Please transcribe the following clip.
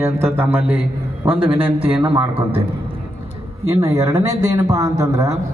ಅಂತ ತಮ್ಮಲ್ಲಿ ಒಂದು ವಿನಂತಿಯನ್ನು ಮಾಡ್ಕೊತೇನೆ. ಇನ್ನು ಎರಡನೇದೇನಪ್ಪ ಅಂತಂದ್ರೆ,